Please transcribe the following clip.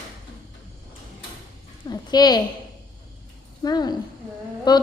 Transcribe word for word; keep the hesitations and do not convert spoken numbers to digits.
โอเค มา